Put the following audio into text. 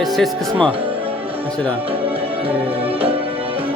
Ses kısma mesela.